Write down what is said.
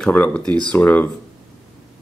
Covered up with these sort of